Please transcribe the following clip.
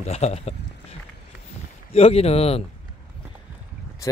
여기는.